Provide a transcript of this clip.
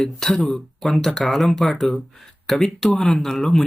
ఇద్దరూ కొంతకాలం పాటు కవిత్వానందంలో.